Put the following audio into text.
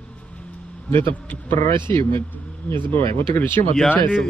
Но это про Россию мы не забываем. Вот я говорю, чем отличается?